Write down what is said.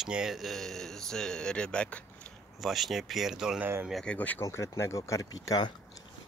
Z rybek. Właśnie pierdolnąłem jakiegoś konkretnego karpika.